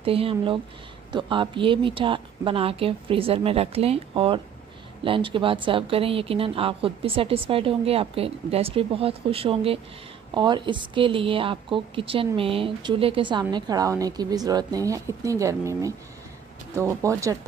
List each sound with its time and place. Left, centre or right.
0.0 s a woman's voice: right